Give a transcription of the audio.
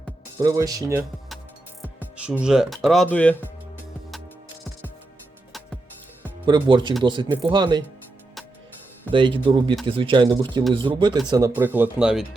Перевищення, що вже радує. Приборчик досить непоганий. Деякі доробітки, звичайно, би хотілося зробити. Це, наприклад, навіть.